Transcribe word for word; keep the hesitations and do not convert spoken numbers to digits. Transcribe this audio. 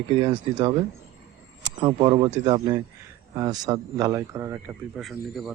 Clearance নিতে হবে এবং পরবর্তীতে আপনি ছাদ ঢালাই করার একটা প্রিপারেশন নিতে পারবেন।